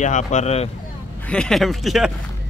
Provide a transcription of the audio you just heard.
यहाँ पर MTR।